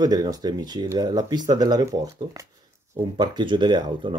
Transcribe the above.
Vedere i nostri amici, la pista dell'aeroporto o un parcheggio delle auto, no?